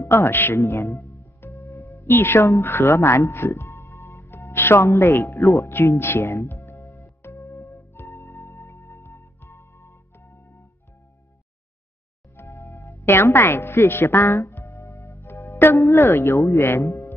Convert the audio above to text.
20年。一声何满子，双泪落君前。248，登乐游原。